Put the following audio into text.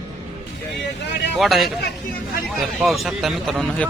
वाडा इकडे. तर पाहू शकता मित्रांनो, हे.